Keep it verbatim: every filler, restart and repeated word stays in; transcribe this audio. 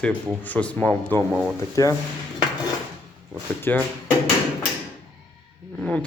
Типу, щось мав вдома отаке. Отаке. Ну,